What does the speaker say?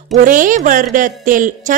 ஒரே வருடத்தில்.